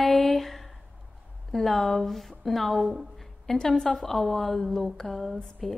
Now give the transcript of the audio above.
I love, now in terms of our local space.